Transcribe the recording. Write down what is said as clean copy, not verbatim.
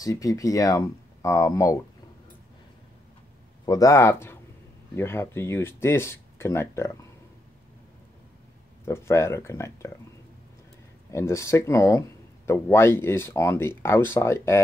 CPPM mode. For that, you have to use this connector, the feather connector. And the signal, the white is on the outside